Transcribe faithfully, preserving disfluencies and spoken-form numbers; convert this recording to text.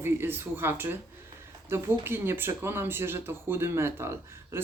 Słuchaczy, dopóki nie przekonam się, że to chudy metal.